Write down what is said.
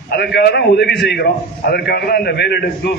அதற்காக தான் உதவி செய்கிறோம். அதற்காக தான் இந்த வேலெடுப்பு.